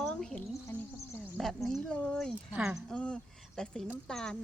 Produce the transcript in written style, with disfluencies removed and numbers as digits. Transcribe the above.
องเห็น อันนี้ก็แปลก แบบนี้เลย ค่ะ เออ แต่สีน้ำตาล